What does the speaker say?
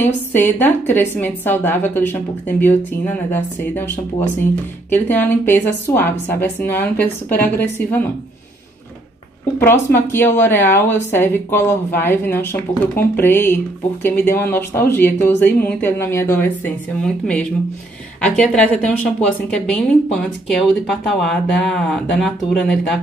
Tem o Seda Crescimento Saudável, aquele shampoo que tem biotina, né, da Seda. É um shampoo, assim, que ele tem uma limpeza suave, sabe? Assim, não é uma limpeza super agressiva, não. O próximo aqui é o L'Oreal Elseve Color Vive, né? Um shampoo que eu comprei porque me deu uma nostalgia, que eu usei muito ele na minha adolescência, muito mesmo. Aqui atrás eu tenho um shampoo assim que é bem limpante, que é o de Patauá da Natura, né? Ele tá